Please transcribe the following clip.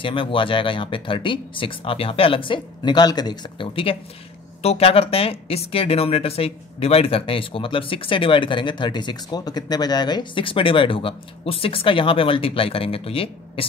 है वो आ जाएगा यहाँ पे 36। आप यहाँ पे अलग से निकाल के देख सकते हो, ठीक है। तो क्या करते हैं, इसके डिनोमिनेटर से डिवाइड करते हैं इसको, मतलब 6 से डिवाइड करेंगे 36 को, तो कितने पे जाएगा ये 6 पे डिवाइड होगा, उस 6 का यहाँ पे मल्टीप्लाई करेंगे तो ये इस